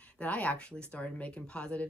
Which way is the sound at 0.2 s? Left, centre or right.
Left.